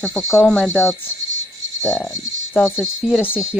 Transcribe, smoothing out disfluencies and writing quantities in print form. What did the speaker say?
Te voorkomen dat het virus zich hier.